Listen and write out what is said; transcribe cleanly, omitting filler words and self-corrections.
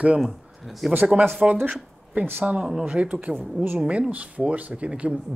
Cama. E você começa a falar, deixa eu pensar no jeito que eu uso menos força aqui, né, que eu